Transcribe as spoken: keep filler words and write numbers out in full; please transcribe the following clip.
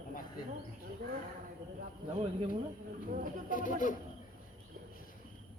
যাবো এদিকে বলো।